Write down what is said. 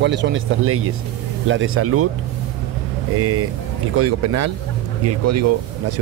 ¿Cuáles son estas leyes? La de salud, el Código Penal y el Código Nacional.